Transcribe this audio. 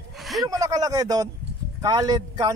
Sino mo nakalagay doon? Khalid.